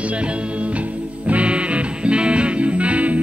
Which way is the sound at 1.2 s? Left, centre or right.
Right.